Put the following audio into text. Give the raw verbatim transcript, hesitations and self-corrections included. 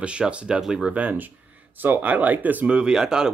A Chef's Deadly Revenge. So I like this movie. I thought it